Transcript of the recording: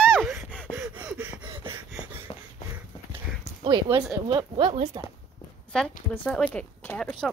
Wait, what was that? Was that like a cat or something?